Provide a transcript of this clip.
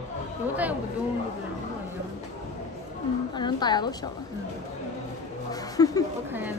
又咱又不懂，就这样。嗯，反正大家都笑了。嗯。我看见。